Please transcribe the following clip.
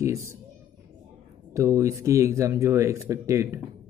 तो इसकी एग्ज़ाम जो है एक्सपेक्टेड।